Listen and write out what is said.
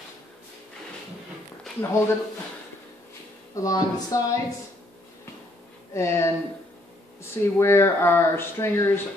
And hold it along the sides and see where our stringers